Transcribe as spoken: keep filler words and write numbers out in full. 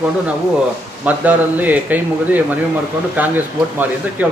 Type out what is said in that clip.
ನಾವು ಮತದಾರರಲ್ಲಿ ಕೈ ಮುಗಿದು ಮನವಿ ಮಾಡಿಕೊಂಡು ಕಾಂಗ್ರೆಸ್ ವೋಟ್ ಮಾಡಿ ಅಂತ ಕೇಳ್ಕೊಂಡು.